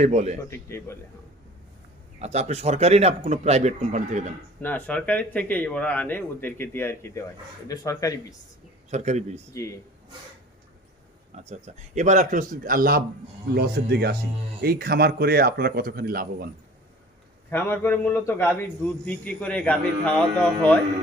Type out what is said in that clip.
বলে। সঠিকটাই বলে, হ্যাঁ। আচ্ছা, আপনি সরকারি না কোনো প্রাইভেট কোম্পানি থেকে দেন? না, সরকারের থেকেই ওরা আনে, ওদেরকে দিয়ে আর কি দেওয়া হয়। এটা সরকারি বীজ। সরকারি বীজ। জি। আচ্ছা আচ্ছা, এবার একটা লাভ লসের দিকে আসি। এই খামার করে আপনারা কতখানি লাভবান? খামার করে মূলত গাভীর দুধ বিক্রি করে গাভীর খাওয়া দাওয়া হয়।